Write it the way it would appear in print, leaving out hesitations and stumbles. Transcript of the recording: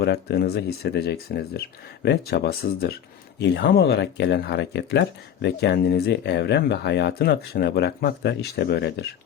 Bıraktığınızı hissedeceksinizdir ve çabasızdır. İlham olarak gelen hareketler ve kendinizi evren ve hayatın akışına bırakmak da işte böyledir.